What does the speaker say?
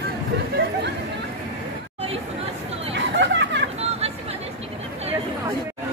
その足までしてください。